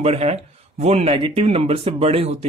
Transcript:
Number है वो negative number से बड़े होते।